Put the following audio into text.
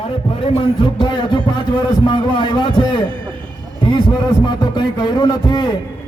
ત્યારે ફરી મનસુખભાઈ હજુ 5 વર્ષ માંગવા આવ્યા છે. 30 વર્ષમાં તો કંઈ કર્યું નથી.